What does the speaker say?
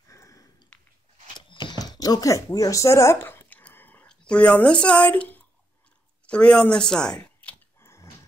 Okay, we are set up. 3 on this side, 3 on this side.